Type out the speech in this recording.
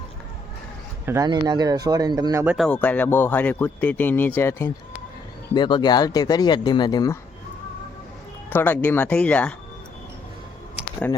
રાની નાગરે છોડીને તમને બતાવું, કાલે બહુ સારી કૂદતી હતી નીચેથી, બે પગે હાલતી કરીએ ધીમે ધીમે, થોડાક ધીમા થઈ જાય. અને.